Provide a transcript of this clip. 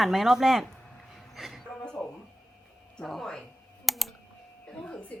านไหมรอบแรก มาผสมสักหน่อยไม่ต้องถึง10